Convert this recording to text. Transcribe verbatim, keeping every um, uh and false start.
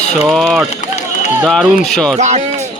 Shot, দারুণ shot.